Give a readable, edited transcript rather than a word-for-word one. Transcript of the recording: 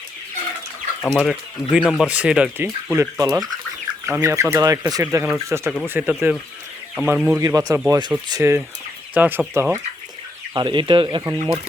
আমার 2 নম্বর শেড আর কি, পুলেট পালার। আমি আপনাদের আরেকটা শেড দেখানোর চেষ্টা করবো, সেটাতে আমার মুরগির বাচ্চার বয়স হচ্ছে 4 সপ্তাহ। আর এটা এখন।